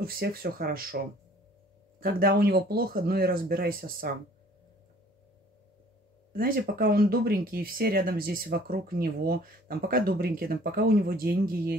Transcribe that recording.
У всех все хорошо. Когда у него плохо, ну и разбирайся сам. Знаете, пока он добренький, и все рядом здесь вокруг него, там пока добренький, там пока у него деньги есть.